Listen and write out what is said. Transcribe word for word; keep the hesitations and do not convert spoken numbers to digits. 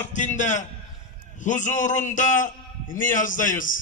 Vaktinde huzurunda niyazdayız.